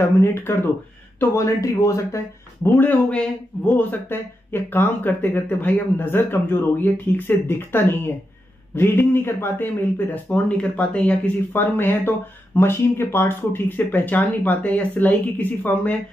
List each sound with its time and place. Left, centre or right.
0.0 s speech: left
2.7 s a man's voice: centre
11.5 s a man's voice: left